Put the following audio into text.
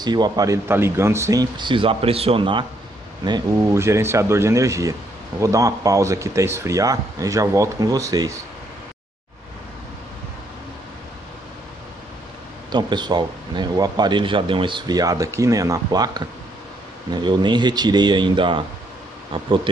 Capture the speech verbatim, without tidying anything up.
Se o aparelho tá ligando sem precisar pressionar, né, o gerenciador de energia. Eu vou dar uma pausa aqui até esfriar e já volto com vocês. Então, pessoal, né, o aparelho já deu uma esfriada aqui, né, na placa, né, eu nem retirei ainda a, a proteção.